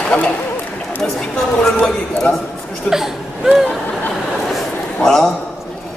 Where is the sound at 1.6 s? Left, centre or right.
Centre.